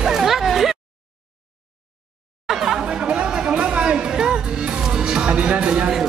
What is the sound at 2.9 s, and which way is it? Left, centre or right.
Music, centre.